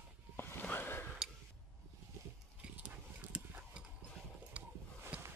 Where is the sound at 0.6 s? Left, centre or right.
Left.